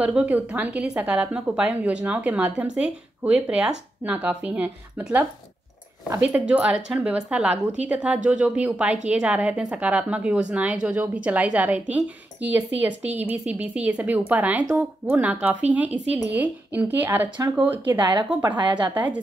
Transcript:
वर्गों के उत्थान के लिए सकारात्मक उपायों एवं योजनाओं के माध्यम से हुए प्रयास नाकाफी हैं। मतलब अभी तक जो आरक्षण व्यवस्था लागू थी तथा जो जो भी उपाय किए जा रहे थे, सकारात्मक योजनाएं जो जो भी चलाई जा रही थी कि SC, ST, EBC, BC ये सभी ऊपर आएँ, तो वो नाकाफ़ी हैं, इसीलिए इनके आरक्षण को के दायरा को बढ़ाया जाता है।